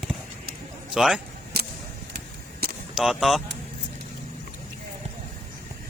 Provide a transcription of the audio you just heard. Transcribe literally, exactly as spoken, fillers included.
สวย ต่อต่อ